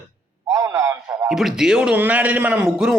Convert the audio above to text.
అవును అవును సార్. ఇప్పుడు దేవుడు ఉన్నాడని మనం ముగ్గురు.